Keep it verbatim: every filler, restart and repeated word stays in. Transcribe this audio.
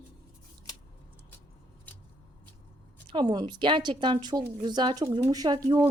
Hamurumuz gerçekten çok güzel, çok yumuşak yoğruldu.